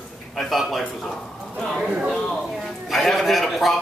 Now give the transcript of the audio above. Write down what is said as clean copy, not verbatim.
I thought life was over. I haven't had a problem.